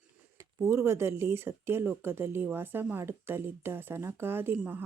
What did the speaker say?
ಪೂರ್ವದಲ್ಲಿ ಸತ್ಯಲೋಕದಲ್ಲಿ ವಾಸಮಾಡುತ್ತಲಿದ್ದ ಸನಕಾದಿ.